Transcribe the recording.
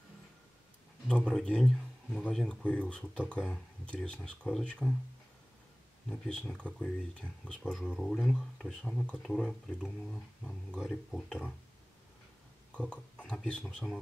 Добрый день. В магазинах появилась вот такая интересная сказочка. Написана, как вы видите, госпожой Роулинг, той самой, которая придумала нам Гарри Поттера. Как написано в самой